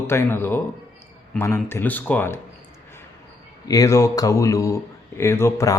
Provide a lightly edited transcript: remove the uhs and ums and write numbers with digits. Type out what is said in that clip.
లోతైనదో మనం తెలుసుకోవాలి. ఏదో కవులు, ఏదో.